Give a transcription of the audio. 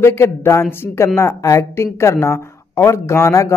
के डांसिंग करना, एक्टिंग करना और गाना।